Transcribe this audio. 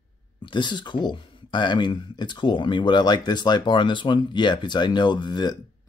This is cool. I mean, it's cool. I mean, would I like this light bar and this one? Yeah, because I know that